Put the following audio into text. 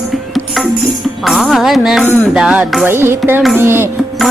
ఆనందాద్వైతమే.